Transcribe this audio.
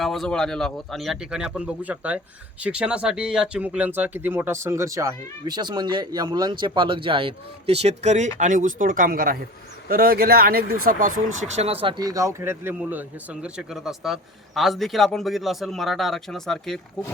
गावाजवळ आलेलो आहोत आणि या ठिकाणी आपण बघू शकताय शिक्षणासाठी या चिमुकल्यांचा किती मोठा संघर्ष आहे. विशेष म्हणजे या मुलांचे पालक जे आहेत ते शेतकरी आणि ऊसतोड कामगार आहेत. तर गेल्या अनेक दिवसापासून शिक्षणासाठी गावखेड्यातले मुलं हे संघर्ष करत असतात. आज देखील आपण बघितलं असेल, मराठा आरक्षणासारखे खूप.